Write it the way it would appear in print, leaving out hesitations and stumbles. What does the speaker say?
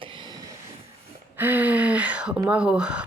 Umaho.